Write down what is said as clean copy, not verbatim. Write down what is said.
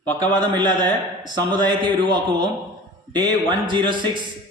பக்கவாதம் இல்லாத சமுதாயத்தை உருவாக்குவோம். டே 106.